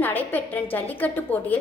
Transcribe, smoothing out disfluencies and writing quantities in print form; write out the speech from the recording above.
நடைபெற்ற ஜல்லிக்கட்டு போட்டியில்.